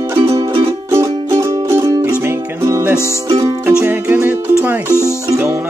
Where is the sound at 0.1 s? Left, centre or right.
Right.